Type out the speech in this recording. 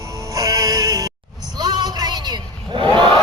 Гей! Слава Україні!